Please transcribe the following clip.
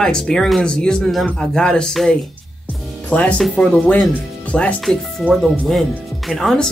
My experience using them, I gotta say, plastic for the win. Plastic for the win. And honestly,